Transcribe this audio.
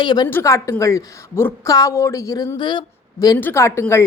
வென்று காட்டுங்கள். புர்காவோடு இருந்து வென்று காட்டுங்கள்.